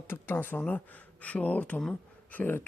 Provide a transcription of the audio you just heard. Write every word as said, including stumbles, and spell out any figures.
Yaptıktan sonra şu hortumu şöyle.